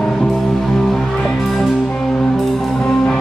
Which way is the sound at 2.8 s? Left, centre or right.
Centre.